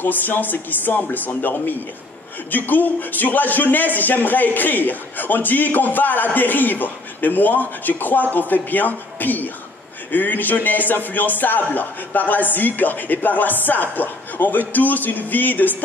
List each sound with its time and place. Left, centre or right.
0.0 s a man's voice: left
2.5 s a man's voice: left